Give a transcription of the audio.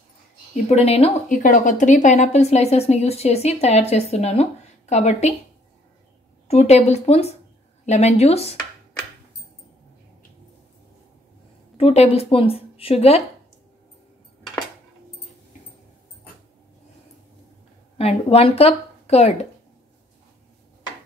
ఇప్పుడు నేను ఇక్కడ ఒక 3 పైనాపిల్ స్లైసెస్ని యూస్ చేసి తయారు చేస్తున్నాను. కాబట్టి 2 tablespoons lemon juice, 2 tablespoons sugar and 1 cup curd.